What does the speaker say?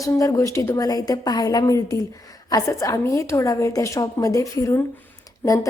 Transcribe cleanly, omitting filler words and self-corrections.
सुंदर गोष्टी तुम्हाला इथे पाहायला मिळतील. असंच आम्हीही थोडा वेळ त्या शॉपमध्ये फिरून नंतर.